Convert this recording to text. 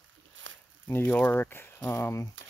New York.